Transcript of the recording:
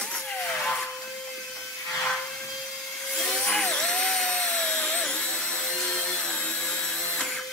(no speech)